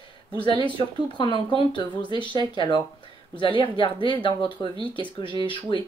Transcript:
Vous allez surtout prendre en compte vos échecs. Alors, vous allez regarder dans votre vie qu'est-ce que j'ai échoué.